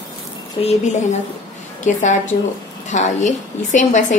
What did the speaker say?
तो ये भी लहंगा के साथ जो था ये सेम वैसा ही।